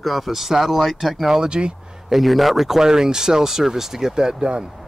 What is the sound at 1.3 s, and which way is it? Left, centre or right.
Speech, centre.